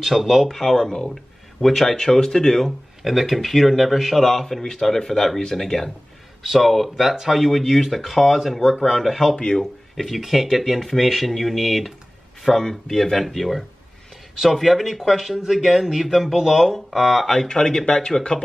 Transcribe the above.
To low power mode, which I chose to do, and the computer never shut off and restarted for that reason again. So that's how you would use the cause and workaround to help you if you can't get the information you need from the event viewer. So if you have any questions, again, leave them below. I try to get back to you a couple